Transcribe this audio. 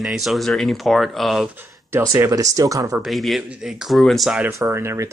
So is there any part of Delle Seyah, but it's still kind of her baby. It grew inside of her and everything.